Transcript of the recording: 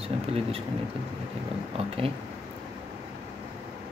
Simply disconnected the cable. Okay.